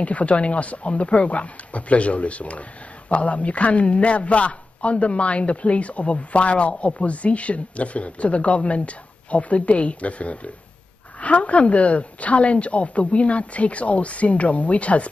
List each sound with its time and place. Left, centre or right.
0.0 s a woman's voice: left